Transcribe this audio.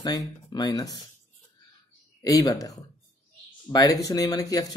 9 minus, এইবার দেখো বাইরে কিছু নেই মানে কি?